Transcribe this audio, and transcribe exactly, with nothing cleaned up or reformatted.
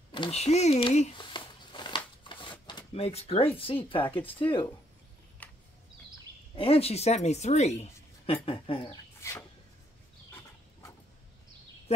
And she makes great seed packets too. And she sent me three.